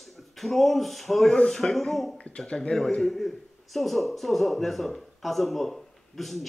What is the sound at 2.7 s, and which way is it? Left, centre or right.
A man's voice, centre.